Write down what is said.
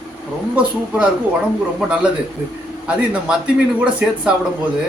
ரொம்ப சூப்பராக இருக்கும், உடம்புக்கு ரொம்ப நல்லது. அது இந்த மத்தி மீன் கூட சேர்த்து சாப்பிடும்போது.